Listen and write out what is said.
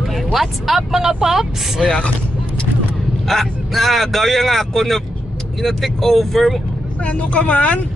What's up, mga pops? Oy, ako. Ah, naagaw yung ako na gina-take over mo. Ano ka man?